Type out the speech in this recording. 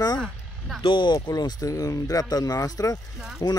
Două acolo în dreapta noastră, una.